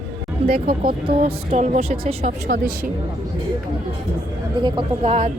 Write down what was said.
দেখো কত স্টল বসেছে, সব স্বদেশি। এদিকে কত গাছ।